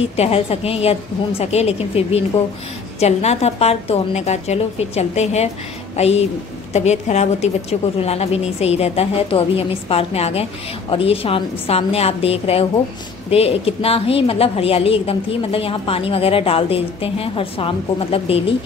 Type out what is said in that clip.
टहल सकें या घूम सकें, लेकिन फिर भी इनको चलना था पार्क, तो हमने कहा चलो फिर चलते हैं। भाई तबीयत ख़राब होती, बच्चों को रुलाना भी नहीं सही रहता है। तो अभी हम इस पार्क में आ गए और ये सामने आप देख रहे हो कितना ही मतलब हरियाली एकदम थी। मतलब यहाँ पानी वगैरह डाल देते हैं हर शाम को, मतलब डेली।